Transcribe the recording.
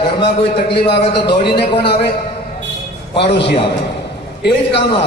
ઘરમાં કોઈ તકલીફ આવે તો દોડીને કોણ આવે? પાડોશી આવે, એ જ કામ આવે.